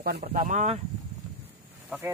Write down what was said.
Umpan pertama pakai.